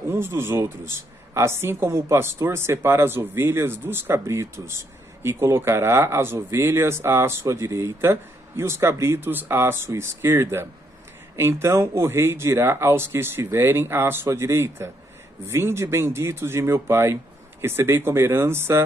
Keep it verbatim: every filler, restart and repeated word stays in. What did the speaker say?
Uns dos outros, assim como o pastor separa as ovelhas dos cabritos, e colocará as ovelhas à sua direita e os cabritos à sua esquerda. Então o rei dirá aos que estiverem à sua direita: Vinde, benditos de meu Pai, recebei como herança.